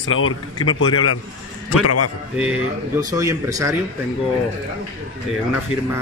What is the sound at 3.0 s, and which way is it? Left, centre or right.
Speech, centre.